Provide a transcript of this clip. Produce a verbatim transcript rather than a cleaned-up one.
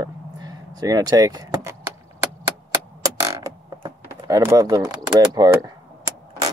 So you're gonna take right above the red part.